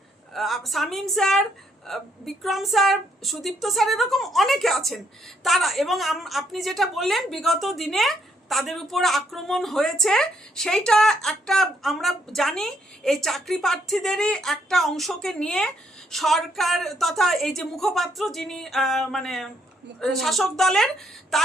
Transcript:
Samim sir, Bikram sir, Sudipta sir, এরকম অনেকে আছেন তারা। এবং আপনি যেটা বললেন বিগত দিনে তাদের উপর আক্রমণ হয়েছে, সেইটা একটা আমরা জানি। এই চাকরি প্রার্থীদেরই একটা অংশকে নিয়ে সরকার তথা এই যে মুখপাত্র যিনি মানে শাসক দলের,